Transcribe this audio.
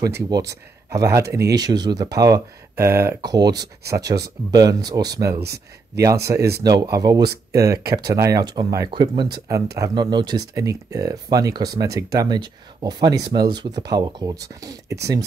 20 watts. Have I had any issues with the power cords, such as burns or smells? The answer is no. I've always kept an eye out on my equipment and have not noticed any funny cosmetic damage or funny smells with the power cords. It seems